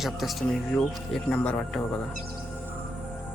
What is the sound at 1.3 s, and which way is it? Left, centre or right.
Speech, centre.